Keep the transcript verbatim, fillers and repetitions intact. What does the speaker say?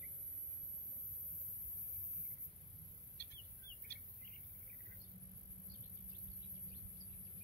(no speech)